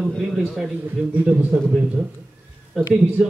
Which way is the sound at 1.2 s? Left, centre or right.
Centre.